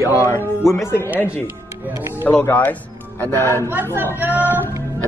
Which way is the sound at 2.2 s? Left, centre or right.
Left.